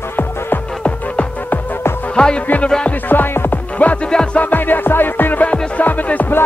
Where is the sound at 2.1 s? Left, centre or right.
Centre.